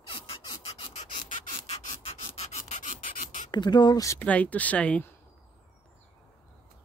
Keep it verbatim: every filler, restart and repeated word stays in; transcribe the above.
Give it all a spray the same.